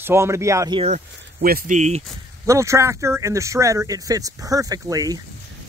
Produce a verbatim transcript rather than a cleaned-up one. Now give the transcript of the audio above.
So I'm gonna be out here with the little tractor and the shredder. It fits perfectly.